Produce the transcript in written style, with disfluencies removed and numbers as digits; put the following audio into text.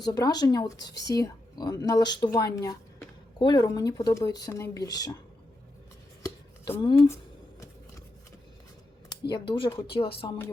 Зображення, от всі налаштування кольору мені подобаються найбільше. Тому я дуже хотіла саме.